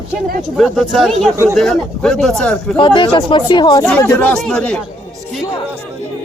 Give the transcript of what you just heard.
Ви до церкви ходили? Ви до церкви ходили? Владика, спаси Господи. Скільки раз на рік? Скільки раз на рік?